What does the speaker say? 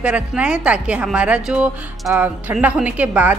रखना है ताकि हमारा जो ठंडा होने के बाद।